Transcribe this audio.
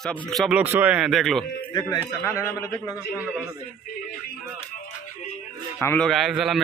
सब लोग सोए हैं, देख लो। देख लो सामान है ना, देख लो। हम लोग आए साला।